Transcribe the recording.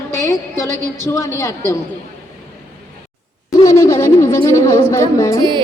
అంటే తొలగించు అని అర్థం. అనే కదండి, నిజంగానే house wife madam.